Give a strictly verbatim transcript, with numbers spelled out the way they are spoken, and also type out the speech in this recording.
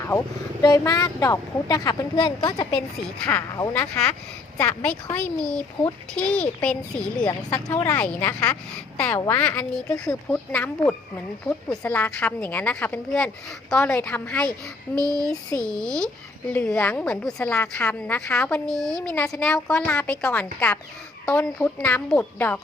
ว โดยมากดอกพุดนะคะเพื่อนๆก็จะเป็นสีขาวนะคะ จะไม่ค่อยมีพุดที่เป็นสีเหลืองสักเท่าไหร่นะคะ แต่ว่าอันนี้ก็คือพุดน้ำบุตรเหมือนพุดบุษราคำอย่างนั้นนะคะเพื่อนๆ ก็เลยทำให้มีสีเหลืองเหมือนบุษราคำนะคะ วันนี้มีนาชาแนลก็ลาไปก่อนกับต้นพุดน้ำบุตรดอก